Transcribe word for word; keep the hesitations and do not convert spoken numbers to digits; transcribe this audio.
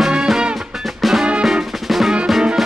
(no speech)